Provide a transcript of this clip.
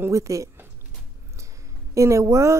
With it. In a world